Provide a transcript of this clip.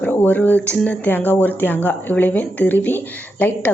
அப்புறம் ஒரு சின்ன தேங்காய், ஒரு தேங்காய் இவ்வளவையும் திருவி லைட்டாக.